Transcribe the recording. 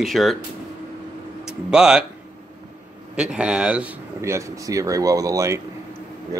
Shirt, but it has, if you guys can see it very well with the light, get